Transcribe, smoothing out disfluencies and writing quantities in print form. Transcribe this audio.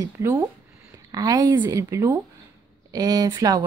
ال blue، عايز ال blue flower.